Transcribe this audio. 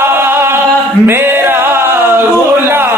मेरा गुलाम।